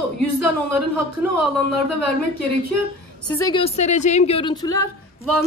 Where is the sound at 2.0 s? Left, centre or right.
Right.